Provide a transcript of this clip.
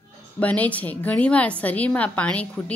બને છે. ઘણીવાર શરીરમાં પાણી ખૂટી.